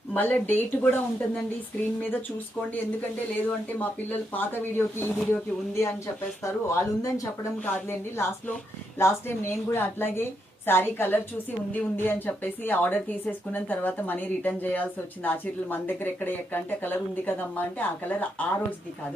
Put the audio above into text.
మళ్ళీ డేట్ కూడా ఉంటుందండి స్క్రీన్ మీద, చూసుకోండి. ఎందుకంటే లేదు అంటే మా పిల్లలు పాత వీడియోకి ఈ వీడియోకి ఉంది అని చెప్పేస్తారు. వాళ్ళు ఉందని చెప్పడం కాదులేండి. లాస్ట్ టైం నేను కూడా అట్లాగే శారీ కలర్ చూసి ఉంది ఉంది అని చెప్పేసి ఆర్డర్ తీసేసుకున్న తర్వాత మనీ రిటర్న్ చేయాల్సి వచ్చింది. ఆ చీరలు మన దగ్గర ఎక్కడ ఎక్కడ అంటే కలర్ ఉంది కదమ్మా అంటే ఆ కలర్ ఆ రోజుది కాదు.